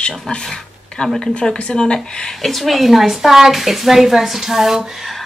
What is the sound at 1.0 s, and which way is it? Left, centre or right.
Speech, left.